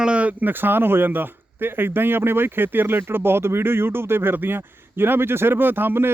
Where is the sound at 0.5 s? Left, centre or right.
Right.